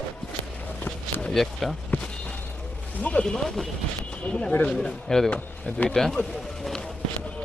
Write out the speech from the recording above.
এই যে একটা, এটা দেবো, এই দুইটা।